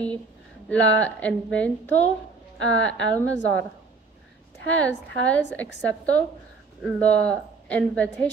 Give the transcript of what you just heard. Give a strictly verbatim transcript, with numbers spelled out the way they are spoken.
La invitó a almorzar. Taz Taz aceptó la invitación.